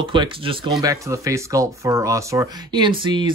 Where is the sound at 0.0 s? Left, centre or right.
Centre.